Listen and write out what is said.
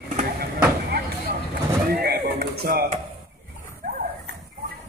Here coming up. Grab over the top.